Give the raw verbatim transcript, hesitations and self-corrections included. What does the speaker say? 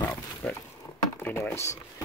But anyways.